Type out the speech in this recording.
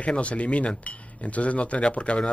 Se eliminan. Entonces no tendría por qué haber una